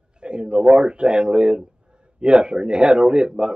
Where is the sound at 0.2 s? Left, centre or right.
Right.